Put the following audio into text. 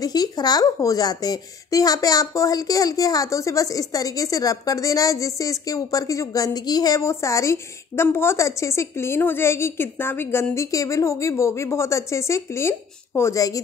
ही ख़राब हो जाते हैं। तो यहाँ पे आपको हल्के हल्के हाथों से बस इस तरीके से रब कर देना है, जिससे इसके ऊपर की जो गंदगी है वो सारी एकदम बहुत अच्छे से क्लीन हो जाएगी। कितना भी गंदी केबल होगी वो भी बहुत अच्छे से क्लीन हो जाएगी।